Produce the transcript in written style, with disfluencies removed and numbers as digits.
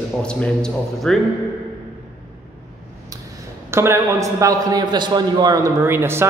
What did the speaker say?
The bottom end of the room. Coming out onto the balcony of this one, you are on the marina side.